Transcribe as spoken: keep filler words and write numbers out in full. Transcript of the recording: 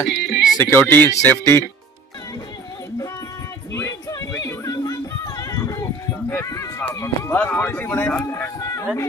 Security, safety. बस थोड़ी सी बनाई।